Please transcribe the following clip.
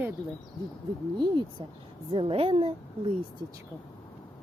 Ледве видніються зелене листячко.